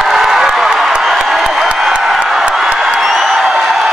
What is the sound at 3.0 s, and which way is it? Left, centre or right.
Music, centre.